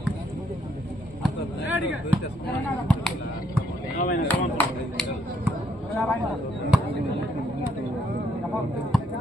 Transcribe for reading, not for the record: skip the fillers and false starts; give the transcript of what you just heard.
ହଁ ଭାଇନା, ସମାନ।